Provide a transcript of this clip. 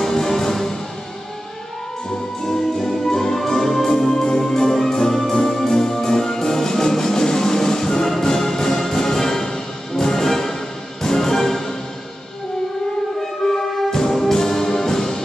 (no speech)